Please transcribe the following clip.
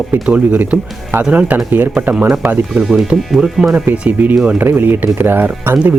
தோல்வி குறித்தும் அதனால் தனக்கு ஏற்பட்ட மன பாதிப்புகள் குறித்தும் உருக்கமான பேசிய வீடியோ ஒன்றை வெளியிட்டிருக்கிறார். அந்த